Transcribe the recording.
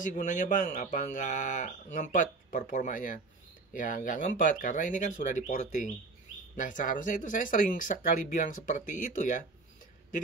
Sih gunanya bang? Apa nggak ngempet performanya? Ya nggak ngempet karena ini kan sudah diporting. Nah seharusnya itu saya sering sekali bilang seperti itu ya. Jadi